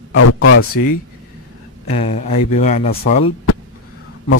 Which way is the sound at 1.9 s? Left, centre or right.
Left.